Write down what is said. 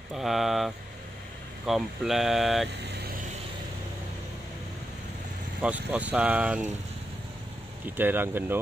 Komplek kos-kosan di daerah Genuk.